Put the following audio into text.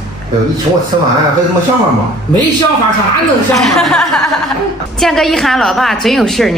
哎呦，你请我吃饭还有什么想法吗？没想法，上哪弄想法？建哥一喊老爸，准有事儿。